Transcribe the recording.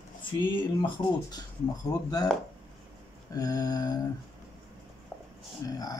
في المخروط. المخروط ده.